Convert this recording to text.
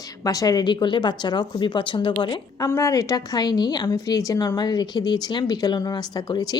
বাসায় রেডি করলে বাচ্চারাও খুবই পছন্দ করে। আমরা আর এটা খাইনি, আমি ফ্রিজে নর্মালি রেখে দিয়েছিলাম, বিকেলে অন্য নাস্তা করেছি।